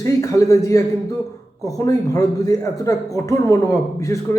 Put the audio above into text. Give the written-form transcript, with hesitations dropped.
সেই খালেদা জিয়া কিন্তু কখনোই ভারত বিরোধী এতটা কঠোর মনোভাব, বিশেষ করে।